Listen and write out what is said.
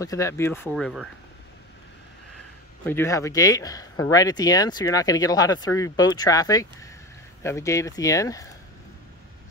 Look at that beautiful river. We do have a gate. We're right at the end, so you're not going to get a lot of through boat traffic. Have a gate at the end.